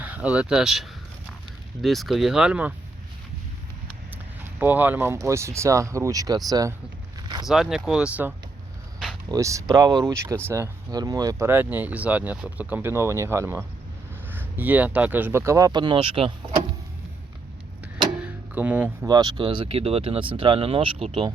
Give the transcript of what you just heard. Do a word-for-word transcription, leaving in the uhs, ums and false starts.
Але теж дискові гальма. По гальмам ось ця ручка — це заднє колесо. Ось права ручка — це гальмує переднє і заднє, тобто комбіновані гальма. Є також бокова подножка. Кому важко закидувати на центральну ножку, то